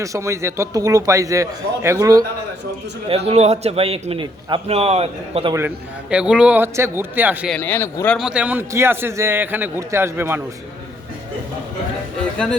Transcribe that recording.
সময় যে তথ্যগুলো পাই যে এগুলো এগুলো হচ্ছে, ভাই এক মিনিট, আপনিও কথা বলেন, এগুলো হচ্ছে ঘুরতে আসেন, এখানে ঘোরার মতো এমন কি আছে যে এখানে ঘুরতে আসবে মানুষ? এখানে।